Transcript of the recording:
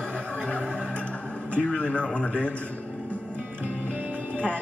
Do you really not want to dance?